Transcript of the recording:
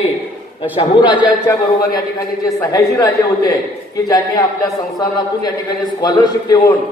शाहू राजांच्या बरोबर या ठिकाणी जे सयाजी राजे होते की ज्यांनी आपल्या संस्थानातून या ठिकाणी स्कॉलरशिप देऊन.